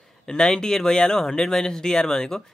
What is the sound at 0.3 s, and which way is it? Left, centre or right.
Speech, centre.